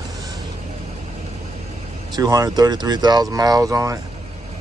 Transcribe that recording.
233,000 miles on it.